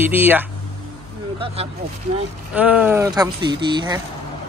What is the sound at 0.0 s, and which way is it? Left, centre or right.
Speech, centre.